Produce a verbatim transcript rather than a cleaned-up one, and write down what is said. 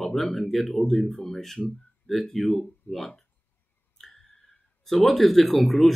Problem and get all the information that you want. So what is the conclusion?